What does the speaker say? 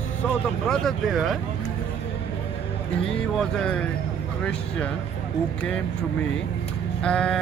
So the brother there, he was a Christian who came to me.